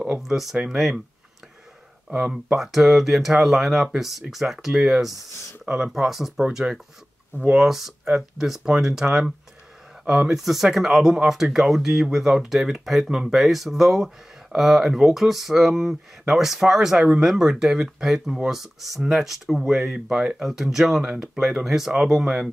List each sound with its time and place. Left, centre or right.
0.2 s speech: centre
2.0 s speech: centre
2.6 s speech: centre
10.0 s speech: centre